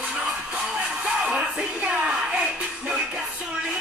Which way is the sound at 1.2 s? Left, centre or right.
Centre.